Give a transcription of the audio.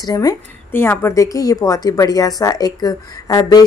में। तो यहाँ पर देखिए ये बहुत ही बढ़िया सा एक।